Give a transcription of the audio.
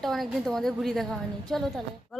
অনেকদিন তোমাদের ঘুরিয়ে দেখা হয়নি, চলো তাহলে।